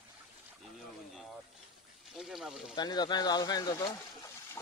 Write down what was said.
পানি দাও, পানি দাও, পানি দাও তো।